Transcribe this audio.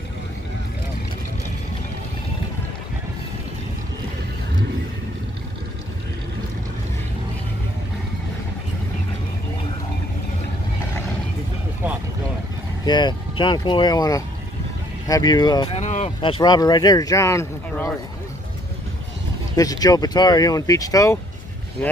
Yeah, John, come over here. I want to have you. That's Robert right there, John. Hi, Robert. This is Joe Battar, you own Beach Tow.